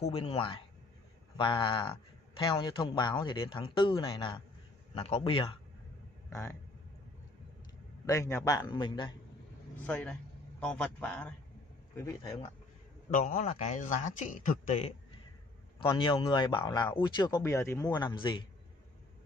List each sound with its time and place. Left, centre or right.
0.0 s a man's voice: left
8.1 s speech: centre
9.8 s a man's voice: centre
13.1 s a man's voice: left